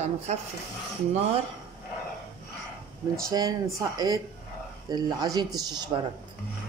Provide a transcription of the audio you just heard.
عم نخفف النار منشان نسقط عجينة الششبرك.